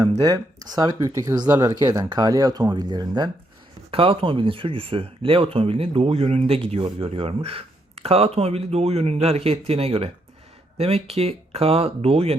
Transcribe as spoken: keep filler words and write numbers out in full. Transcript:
Dönemde sabit büyüklükteki hızlarla hareket eden K L otomobillerinden K otomobilin sürücüsü L otomobilini doğu yönünde gidiyor görüyormuş. K otomobili doğu yönünde hareket ettiğine göre demek ki K doğu yönünde.